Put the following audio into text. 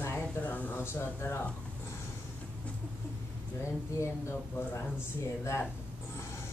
Maestro, nosotros, yo entiendo por ansiedad.